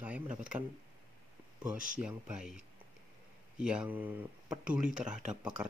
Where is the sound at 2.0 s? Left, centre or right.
Centre.